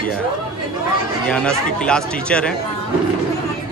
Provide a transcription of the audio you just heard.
ये अनस की class teacher हैं।